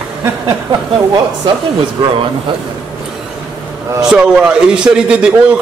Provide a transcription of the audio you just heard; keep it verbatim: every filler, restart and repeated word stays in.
Well, something was growing, wasn't it? Uh, So uh, he said he did the oil.